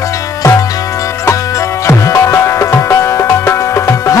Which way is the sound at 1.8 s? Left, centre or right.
Left.